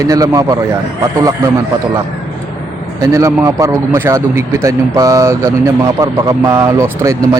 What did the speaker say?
Ganyan lang mga par, yan. Patulak naman, patulak. Ganyan lang mga par, huwag masyadong higpitan yung pag ano niya mga par, baka ma-lost thread naman.